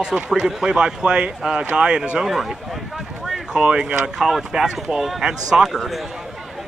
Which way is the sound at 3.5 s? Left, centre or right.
Centre.